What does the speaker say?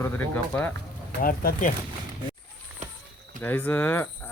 ಗಪ್ಪ. ಗೈಸ್.